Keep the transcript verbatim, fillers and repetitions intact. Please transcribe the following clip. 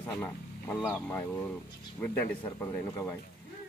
అన్న మళ్ళా మా ఊరు విద్దండి సర్పంచ్ రేణుకాబాయి.